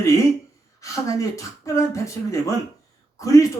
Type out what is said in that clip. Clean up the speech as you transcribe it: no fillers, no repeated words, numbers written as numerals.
하나님의 특별한 백성이 되면 그리스도.